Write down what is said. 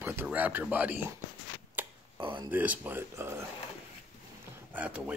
Put the Raptor body on this, but I have to wait.